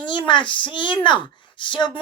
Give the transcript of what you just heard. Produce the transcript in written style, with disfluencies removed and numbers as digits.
Машину, щоб.